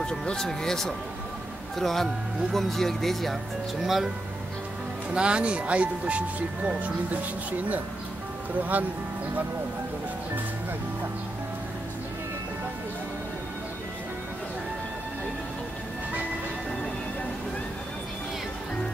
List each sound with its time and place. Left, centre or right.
0.0 s speech: centre
3.8 s speech: centre
5.1 s speech: right
8.7 s speech: right